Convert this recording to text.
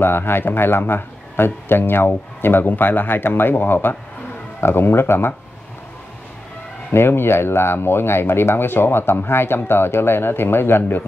Là 225 ha, nó chân nhau nhưng mà cũng phải là 200 mấy một hộp á, là cũng rất là mắc. Nếu như vậy là mỗi ngày mà đi bán vé số mà tầm 200 tờ trở lên á thì mới gần được.